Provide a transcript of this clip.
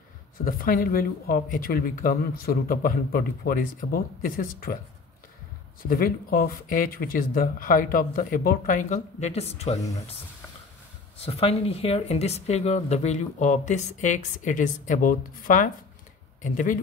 So the final value of h will become, so root of 144 is about, this is 12. So the value of h, which is the height of the above triangle, that is 12 units. So finally here in this figure, the value of this x, it is about 5, and the value